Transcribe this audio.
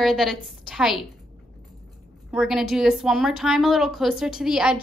That it's tight. We're gonna do this one more time, a little closer to the edge.